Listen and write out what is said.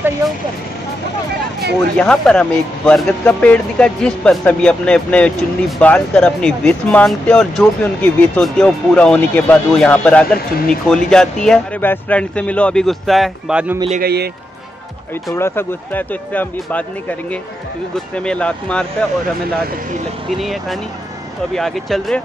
और यहाँ पर हमें एक बरगद का पेड़ दिखा जिस पर सभी अपने अपने चुन्नी बांध कर अपनी विश मांगते हैं और जो भी उनकी विश होती है वो पूरा होने के बाद वो यहाँ पर आकर चुन्नी खोली जाती है। अरे बेस्ट फ्रेंड से मिलो, अभी गुस्सा है, बाद में मिलेगा ये। अभी थोड़ा सा गुस्सा है तो इससे हम ये बात नहीं करेंगे क्योंकि गुस्से में लात मारता है और हमें लात अच्छी लगती नहीं है खानी। तो अभी आगे चल रहे हैं।